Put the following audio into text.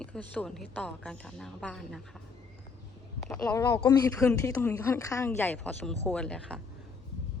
นี่คือส่วนที่ต่อกันจากหน้าบ้านนะคะ แล้วเราก็มีพื้นที่ตรงนี้ค่อนข้างใหญ่พอสมควรเลยค่ะ